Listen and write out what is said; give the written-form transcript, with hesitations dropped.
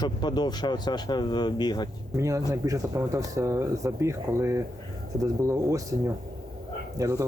Щоб подовше оце ще бігати. Мені найбільше запам'ятався забіг, коли це десь було осінню. Я до того.